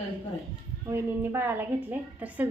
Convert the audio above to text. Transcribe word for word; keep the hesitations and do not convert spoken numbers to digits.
वहिनींनी बाळाला घेतले तर सगळी.